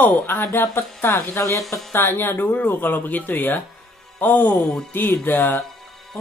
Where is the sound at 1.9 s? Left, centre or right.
Left.